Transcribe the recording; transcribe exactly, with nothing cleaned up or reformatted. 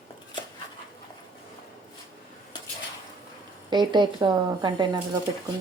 Air tight కంటైనర్లో పెట్టుకుంటే.